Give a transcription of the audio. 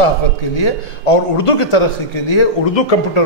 सहाफ़त के लिए और उर्दू की तरक्की के लिए उर्दू कंप्यूटर।